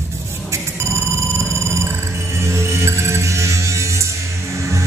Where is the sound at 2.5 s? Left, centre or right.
Right.